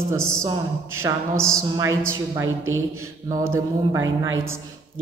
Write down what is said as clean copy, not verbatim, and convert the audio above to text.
The sun shall not smite you by day, nor the moon by night.